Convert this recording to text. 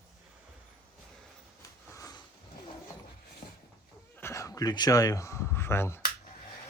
Включаю фен.